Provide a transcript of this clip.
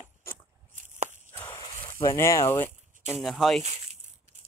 But now, in the hike,